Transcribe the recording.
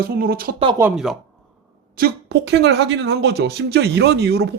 손으로 쳤다고 합니다. 즉 폭행을 하기는 한 거죠. 심지어 이런 이유로